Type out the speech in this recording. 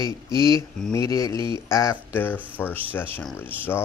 Immediately after first session result.